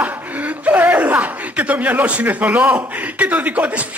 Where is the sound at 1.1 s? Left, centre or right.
Right.